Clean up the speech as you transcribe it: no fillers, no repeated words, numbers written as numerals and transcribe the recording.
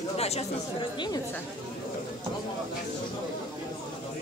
Да, сейчас он разденется.